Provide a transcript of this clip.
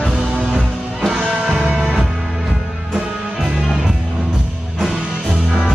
(no speech)